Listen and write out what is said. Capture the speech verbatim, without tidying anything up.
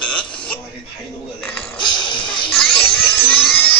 就係你睇到嘅靚。